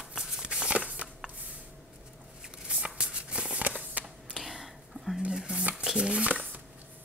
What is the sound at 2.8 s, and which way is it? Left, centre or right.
Shuffle, right.